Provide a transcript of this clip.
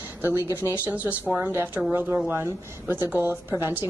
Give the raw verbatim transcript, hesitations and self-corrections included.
The League of Nations was formed after World War One with the goal of preventing